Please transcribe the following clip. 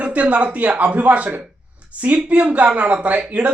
കൃത്യം നടത്തിയ അഭിഭാഷകൻ CPM-കാരനാണത്രേ.